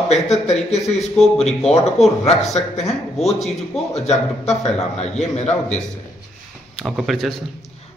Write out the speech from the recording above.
बेहतर तरीके से इसको रिकॉर्ड को रख सकते हैं, वो चीज़ को जागरूकता फैलाना, ये मेरा उद्देश्य है। आपका परिचय सर?